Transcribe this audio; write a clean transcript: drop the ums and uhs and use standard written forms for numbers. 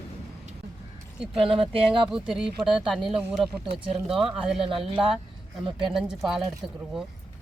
இப்போ நம்ம தேங்காய் பூ திருவி போட்ட தண்ணியில் ஊற போட்டு வச்சுருந்தோம். அதில் நல்லா நம்ம பிணைஞ்சு பால் எடுத்துக்கிடுவோம்.